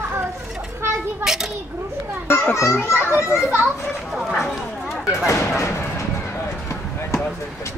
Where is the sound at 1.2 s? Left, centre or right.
Centre.